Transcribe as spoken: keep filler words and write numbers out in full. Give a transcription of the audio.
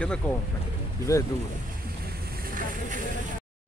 Pequena compra de verdura.